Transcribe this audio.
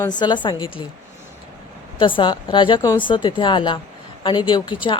कंसला सांगितली. तसा राजा कंस तेथे आला आणि देवकीच्या.